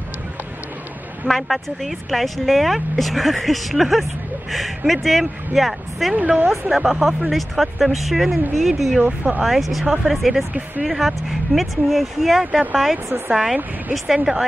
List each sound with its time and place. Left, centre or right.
1.2 s speech: centre
6.1 s speech: right
6.7 s speech: centre
9.0 s speech: right
9.4 s speech: centre